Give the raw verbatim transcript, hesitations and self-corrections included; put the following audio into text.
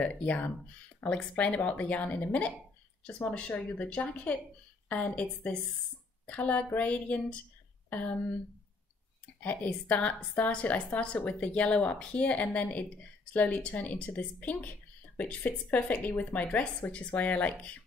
Yarn. I'll explain about the yarn in a minute. Just want to show you the jacket, and it's this color gradient. Um, it start, started, I started with the yellow up here, and then it slowly turned into this pink, which fits perfectly with my dress, which is why I like